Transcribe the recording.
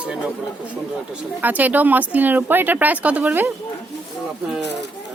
খুব সুন্দর একটা শাড়ি। আচ্ছা, এটাও মসলিনের উপর। এটার প্রাইস কত পড়বে? আপনার।